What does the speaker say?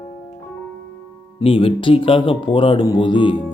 நீ வெற்றிக்காக போராடும்போது.